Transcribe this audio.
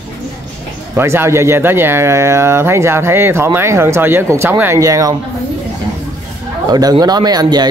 Rồi sao giờ về tới nhà thấy sao, thấy thoải mái hơn so với cuộc sống ở An Giang không? Ừ, đừng có nói mấy anh về.